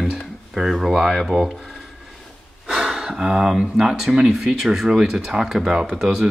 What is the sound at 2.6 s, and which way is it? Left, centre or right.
Gasp, centre.